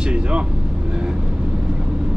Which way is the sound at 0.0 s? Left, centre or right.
Right.